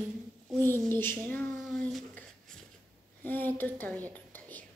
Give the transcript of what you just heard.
15 like e tuttavia.